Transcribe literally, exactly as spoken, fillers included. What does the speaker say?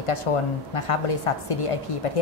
เอกชนนะคะบริษัท ซี ดี ไอ พี ประเทศ